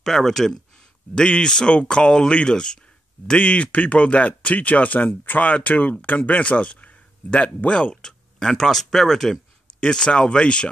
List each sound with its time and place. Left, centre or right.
0.0 s speech: centre
1.1 s speech: left
3.3 s speech: left
5.4 s speech: left
8.0 s speech: centre